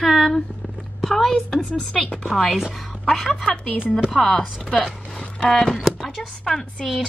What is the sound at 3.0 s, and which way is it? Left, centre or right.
Speech, centre.